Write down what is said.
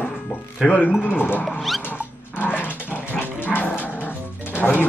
막 대가리 흔드는 거 봐. 닭이.